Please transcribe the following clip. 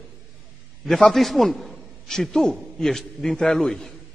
De fapt îi spun, și tu ești dintre a lui.